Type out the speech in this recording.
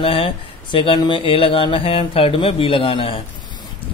है, सेकंड में ए लगाना है एंड थर्ड में बी लगाना है।